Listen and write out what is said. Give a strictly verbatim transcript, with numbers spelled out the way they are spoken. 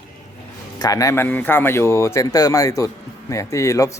ขันให้มันเข้ามาอยู่ center มากที่สุดเนี่ยที่ลบ